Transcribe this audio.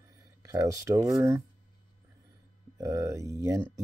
Kyle Stover,